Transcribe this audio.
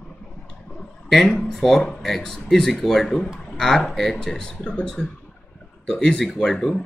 Tan 4x is equal to RHS, બરાબર છે? તો is equal to.